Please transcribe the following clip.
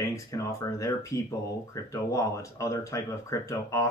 Banks can offer their people crypto wallets, other type of crypto.